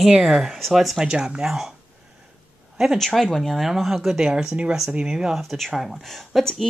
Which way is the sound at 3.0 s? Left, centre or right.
Centre.